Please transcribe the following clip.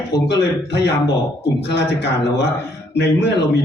ผมก็เลยพยายามบอกกลุ่มข้าราชการเราว่า ในเมื่อเรามี